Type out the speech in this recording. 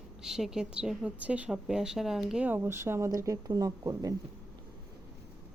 সেক্ষেত্রে হচ্ছে শপে আসার আগে অবশ্যই আমাদেরকে একটু নক করবেন।